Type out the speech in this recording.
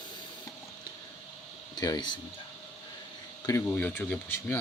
되어 있습니다. 그리고 이쪽에 보시면.